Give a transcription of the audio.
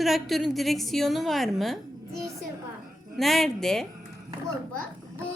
Traktörün direksiyonu var mı? Dirisi var. Nerede? Bu bak. Bu.